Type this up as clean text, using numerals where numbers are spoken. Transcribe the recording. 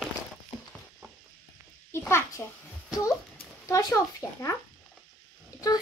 I patrzcie, tu to się otwiera. I to